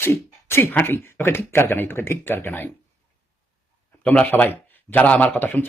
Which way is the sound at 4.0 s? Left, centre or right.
Left.